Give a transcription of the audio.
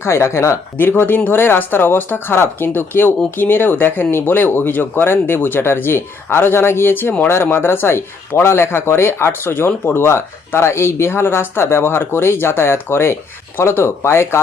রাখে না। দীর্ঘদিন ধরে রাস্তার অবস্থা খারাপ, কিন্তু কেউ উঁকি মেরেও দেখেননি বলেও অভিযোগ করেন দেবু চ্যাটার্জি। আরও জানা গিয়েছে, মড়ার মাদ্রাসায় পড়ালেখা করে 800 জন পড়ুয়া। তারা এই বেহাল রাস্তা ব্যবহার করেই যাতায়াত করে। ফলত পায়ে।